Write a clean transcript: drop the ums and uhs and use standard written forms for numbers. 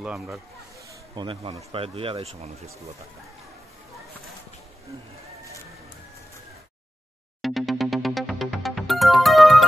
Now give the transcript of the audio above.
আমরা অনেক মানুষ, প্রায় 200-250 মানুষ স্কুলো থাকে।